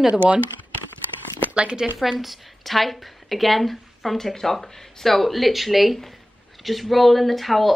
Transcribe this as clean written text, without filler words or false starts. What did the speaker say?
Another one, like a different type, again from TikTok. So literally just rolling the towel.